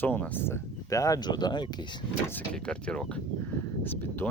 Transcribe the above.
Що у нас це? Піаджо, да, якийсь? Ось такий картірок. З.